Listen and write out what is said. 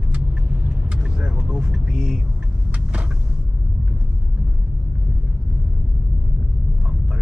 José Rodolfo Pinho.